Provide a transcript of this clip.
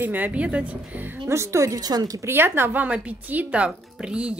Время обедать. Ну что, девчонки, приятного вам аппетита.